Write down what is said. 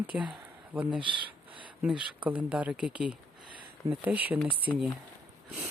В них ж календарик який не те, що на стіні.